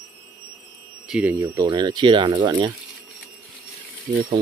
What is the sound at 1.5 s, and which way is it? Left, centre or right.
Speech, right.